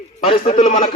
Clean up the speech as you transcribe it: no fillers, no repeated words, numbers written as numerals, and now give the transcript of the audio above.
పరిస్థితులు మనకు.